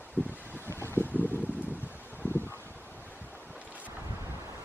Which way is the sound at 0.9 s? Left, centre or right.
Left.